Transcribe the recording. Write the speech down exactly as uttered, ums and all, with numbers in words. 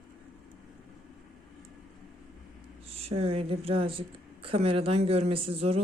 Şöyle birazcık kameradan görmesi zor.